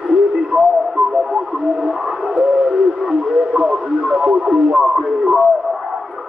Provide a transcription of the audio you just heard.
L'hiver sur la moto, je pourrais conduire la moto en plein hiver.